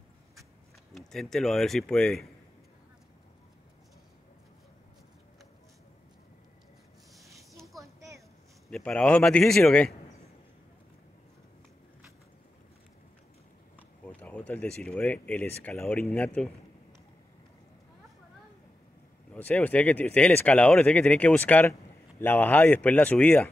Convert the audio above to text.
Inténtelo a ver si puede. Sin conteo. ¿De para abajo es más difícil o qué? JJ el de Siloé, el escalador innato. No sé, usted es el escalador, usted que tiene que buscar la bajada y después la subida.